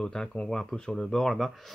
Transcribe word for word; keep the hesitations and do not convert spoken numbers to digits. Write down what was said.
Hein, qu'on voit un peu sur le bord là-bas.